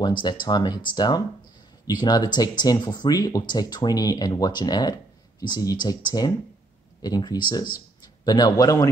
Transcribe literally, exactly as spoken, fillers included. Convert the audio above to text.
Once that timer hits down, you can either take ten for free or take twenty and watch an ad. If you see you take ten, it increases. But now what I want